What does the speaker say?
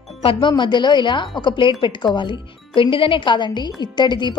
పద్మం మధ్యలో ఇలా ఒక ప్లేట్ పెట్టుకోవాలి. వెండిదనే కాదండి, ఇత్తడి దీపం.